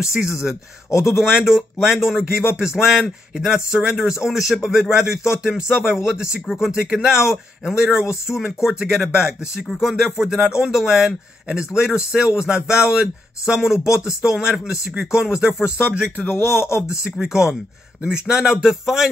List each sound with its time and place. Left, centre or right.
0.1 s a man's voice: centre
16.3 s speech: left
17.0 s speech: centre